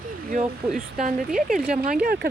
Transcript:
Yok, bu üstten dedi ya geleceğim. Hangi arka?